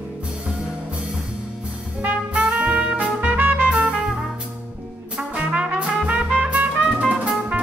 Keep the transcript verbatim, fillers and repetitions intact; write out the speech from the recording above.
(no speech)